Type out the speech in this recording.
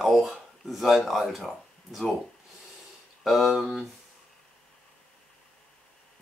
Auch sein Alter. So.